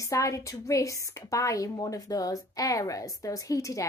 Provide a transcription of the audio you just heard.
Decided to risk buying one of those airers, those heated